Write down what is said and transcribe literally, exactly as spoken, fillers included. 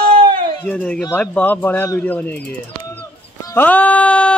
ये देखिए भाई बहुत बढ़िया वीडियो बनेगी आपकी।